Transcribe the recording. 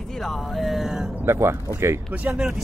Di là, Da qua, ok. Così almeno ti